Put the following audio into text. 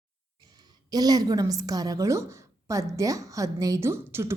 ಎಲ್ಲರಿಗೂ ನಮಸ್ಕಾರಗಳು. ಪದ್ಯ 15 ಚುಟುಕು.